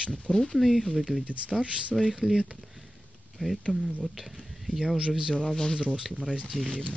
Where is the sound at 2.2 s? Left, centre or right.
Centre.